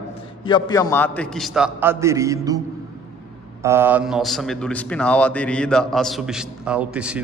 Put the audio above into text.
E a pia mater, que está aderido à nossa medula espinal, aderida ao tecido.